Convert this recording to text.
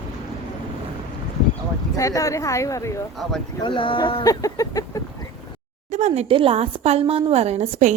ചേട്ടാ, ഒരു ഹായ് പറയുമോ? ഇത് വന്നിട്ട് ലാസ് പാൽമ എന്ന് പറയുന്ന സ്പെയിൻ.